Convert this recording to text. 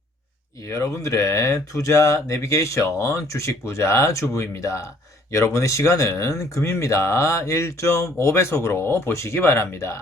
여러분들의 투자 내비게이션 주식부자 주부입니다. 여러분의 시간은 금입니다. 1.5배속으로 보시기 바랍니다.